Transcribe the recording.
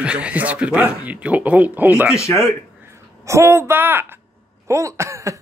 Hold that. Need to shout. Hold that! Hold.